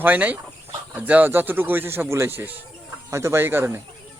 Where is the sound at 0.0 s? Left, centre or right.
Right.